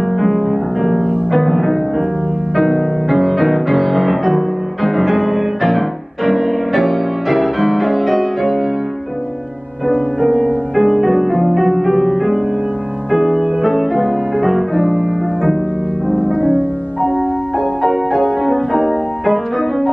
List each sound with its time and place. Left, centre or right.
0.1 s music: centre
9.8 s music: centre
10.7 s music: centre
16.1 s music: left
17.8 s music: centre